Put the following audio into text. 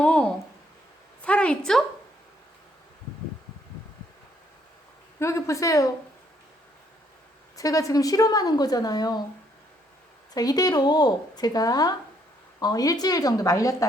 살아있죠? 여기 보세요. 제가 지금 실험하는 거잖아요. 자, 이대로 제가 일주일 정도 말렸다.